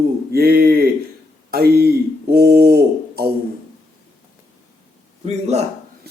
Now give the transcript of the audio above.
ஏ, ஐ, ஓ, ஔ. புரியுதுங்களா?